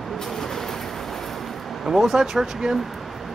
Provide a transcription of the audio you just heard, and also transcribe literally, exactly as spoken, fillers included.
And what was that church again?